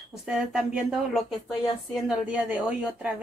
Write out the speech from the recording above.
Ustedes están viendo lo que estoy haciendo el día de hoy otra vez.